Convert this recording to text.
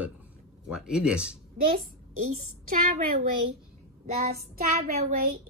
What is this? This is strawberry. The strawberry.